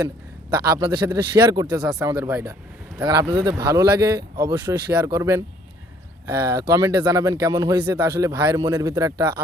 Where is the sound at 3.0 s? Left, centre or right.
Centre.